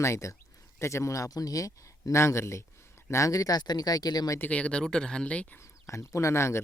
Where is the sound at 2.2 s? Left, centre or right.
Left.